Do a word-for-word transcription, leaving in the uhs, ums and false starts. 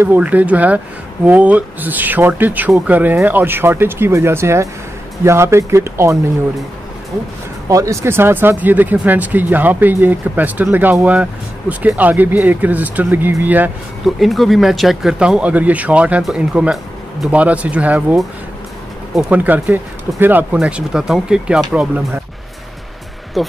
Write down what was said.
Voltage जो है वो शॉर्टेज शो कर रहे हैं और शॉर्टेज की वजह से है यहाँ पे किट ऑन नहीं हो रही। और इसके साथ साथ ये देखें फ्रेंड्स कि यहाँ पे ये एक कैपेसिटर लगा हुआ है, उसके आगे भी एक रजिस्टर लगी हुई है, तो इनको भी मैं चेक करता हूँ। अगर ये शॉर्ट है तो इनको मैं दोबारा से जो है वो ओपन करके तो फिर आपको नेक्स्ट बताता हूँ कि क्या प्रॉब्लम है। तो।